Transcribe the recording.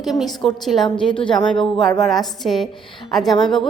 Miss করছিলাম, যেহেতু জামাইবাবু বারবার আসছে, আর জামাইবাবু।